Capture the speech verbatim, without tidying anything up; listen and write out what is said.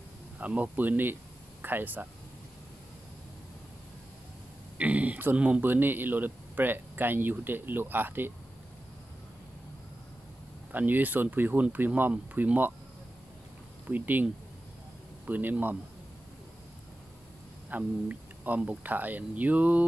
โมปืนนี่ไข่สะ ส่วนมุมปืนนี่โลเปรกันอยู่เดโลอาเด ปันยุยส่วนพุยหุ่นพุยมอมพุยเหมาะ พุยดิ้ง ปืนนี่มอม อำออมบุกถ่ายยู